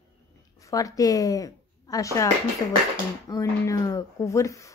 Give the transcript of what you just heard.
Foarte, așa, cum să vă spun, cu vârf.